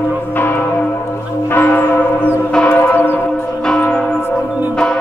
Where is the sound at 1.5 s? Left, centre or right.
Left.